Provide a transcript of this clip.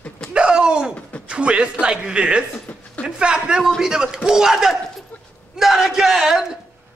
No twist like this. In fact, there will be no... What the? Not again!